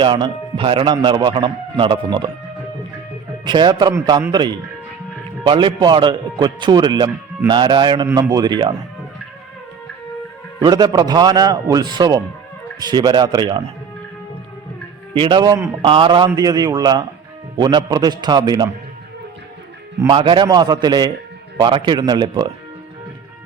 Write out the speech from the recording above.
ആണ് ഭരണനിർവഹണം നടത്തുന്നത്. ക്ഷേത്രം തന്ത്രി പള്ളിപ്പാട് കൊച്ചൂരില്ലം നാരായണൻ നമ്പൂതിരിയാണ്. ഇവിടുത്തെ പ്രധാന ഉത്സവം ശിവരാത്രിയാണ്. ഇടവം 6-ാം തീയതിയുള്ള പുനഃപ്രതിഷ്ഠാ ദിനം, മകരമാസത്തിലെ പറക്കെഴുന്നള്ളിപ്പ്.